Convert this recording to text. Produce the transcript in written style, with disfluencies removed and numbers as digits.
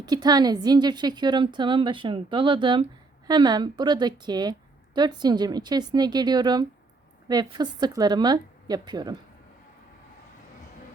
2 tane zincir çekiyorum. Tığımın başını doladım. Hemen buradaki 4 zincirin içerisine geliyorum ve fıstıklarımı yapıyorum.